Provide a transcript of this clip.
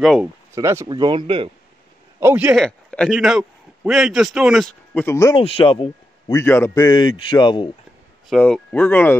Gold. So that's what we're going to do. Oh yeah, and you know, we ain't just doing this with a little shovel. We got a big shovel. So we're going to